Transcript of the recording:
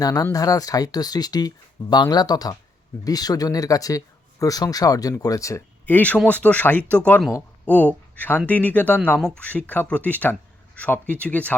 নানান ধারার সাহিত্য সৃষ্টি বাংলা তথা বিশ্বজনের কাছে প্রশংসা অর্জন করেছে। এই সমস্ত সাহিত্যকর্ম ও শান্তিনিকেতন নামক শিক্ষা প্রতিষ্ঠান সব কিছুকে।